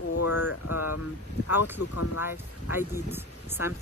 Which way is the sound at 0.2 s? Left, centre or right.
Left.